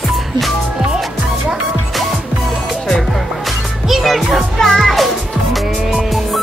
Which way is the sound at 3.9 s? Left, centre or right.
Centre.